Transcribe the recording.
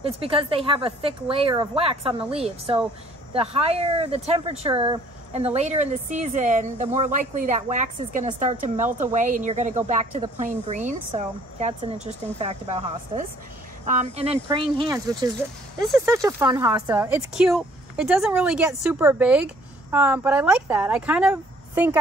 It's because they have a thick layer of wax on the leaves. So the higher the temperature and the later in the season, the more likely that wax is going to start to melt away and you're going to go back to the plain green. So that's an interesting fact about hostas. And then praying hands, which is, this is such a fun hosta. It's cute. It doesn't really get super big, but I like that. I kind of think